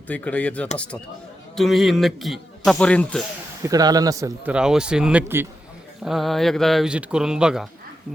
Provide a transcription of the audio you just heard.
इकडे येत जात असतात. तुम्हीही नक्की आतापर्यंत इकडं आला नसेल तर अवश्य नक्की एकदा विजिट करून बघा.